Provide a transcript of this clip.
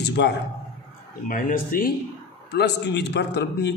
વીજભાર, માઇનસથી પ્લસ ક્યુ વીજભાર તરફની.